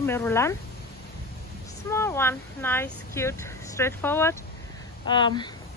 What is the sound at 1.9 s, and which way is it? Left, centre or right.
Speech, centre.